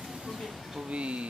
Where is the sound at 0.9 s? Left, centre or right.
Right.